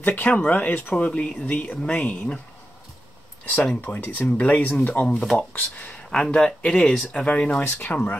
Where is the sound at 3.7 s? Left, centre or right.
Left.